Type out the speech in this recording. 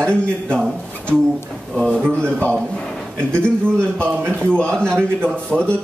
Narrowing it down to rural empowerment. And within rural empowerment, you are narrowing it down further.